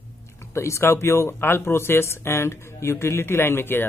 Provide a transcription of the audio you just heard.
तो इसका उपयोग all process and utility line में किया जाता है।